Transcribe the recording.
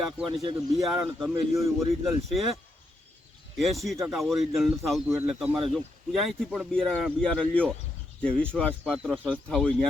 રાખવાની છે કે બિયારણ તમે લ્યો એ ઓરિજિનલ છે. 80% ઓરિજિનલ નથી આવતું. એટલે તમારે જો ક્યાંયથી પણ બિયારણ લ્યો, જે વિશ્વાસપાત્ર સંસ્થા હોય ત્યાં.